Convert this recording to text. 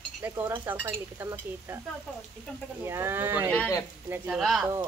Dahil oras ka, hindi kita makita. Ito, itong tagaluto. Yan. Nagluto.